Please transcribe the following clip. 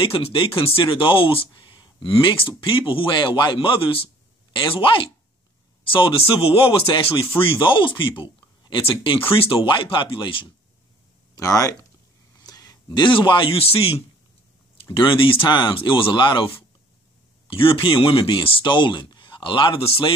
They considered those mixed people who had white mothers as white. So the Civil War was to actually free those people and to increase the white population. All right. This is why you see during these times, it was a lot of European women being stolen. A lot of the slave